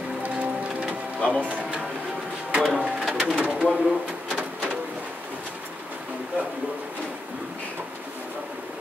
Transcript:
Vamos. Bueno, los últimos cuatro. Fantástico.